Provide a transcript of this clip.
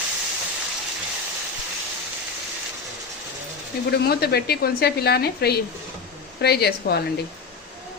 ఇప్పుడు మూత పెట్టి కొంతసేపు ఇలానే ఫ్రై చేసుకోవాలండి.